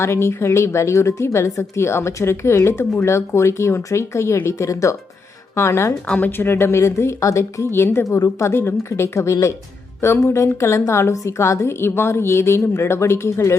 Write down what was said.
காரணிகளை வலியுறுத்தி வலுசக்தி அமைச்சருக்கு எழுத்து மூல கோரிக்கையொன்றை கையளித்திருந்தோம். ஆனால் அமைச்சரிடமிருந்து அதற்கு எந்த ஒரு பதிலும் கிடைக்கவில்லை. எம்முடன் கலந்தாலோசிக்காது இவ்வாறு ஏதேனும் நடவடிக்கைகள்.